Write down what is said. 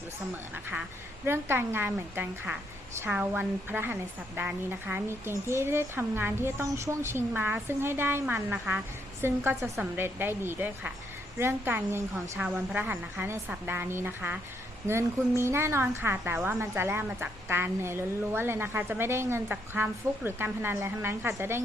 อยู่เสมอนะคะ เรื่องการงานเหมือนกันค่ะ ชาววันพฤหัสในสัปดาห์นี้นะคะ มีเกณฑ์ที่ได้ทำงานที่ต้องช่วงชิงมาซึ่งให้ได้มันนะคะ ซึ่งก็จะสำเร็จได้ดีด้วยค่ะ เรื่องการเงินของชาววันพฤหัสนะคะ ในสัปดาห์นี้นะคะ เงินคุณมีแน่นอนค่ะ แต่ว่ามันจะแลกมาจากการเหนื่อยล้วนๆเลยนะคะ จะไม่ได้เงินจากความฟุกหรือการพนันอะไรทั้งนั้นค่ะ จะได้